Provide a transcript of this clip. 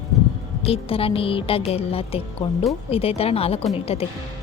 ಈ ಥರ ನೀಟಾಗೆಲ್ಲ ತೆಕ್ಕೊಂಡು, ಇದೇ ಥರ ನಾಲ್ಕು ನೀಟಾಗಿ.